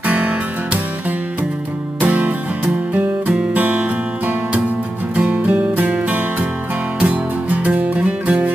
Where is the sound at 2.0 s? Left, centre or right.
Right.